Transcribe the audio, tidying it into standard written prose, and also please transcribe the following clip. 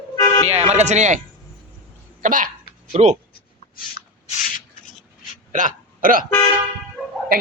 নিয়ে আয়, আমার কাছে নিয়ে আয়। Come back. Ru. Ra, ra.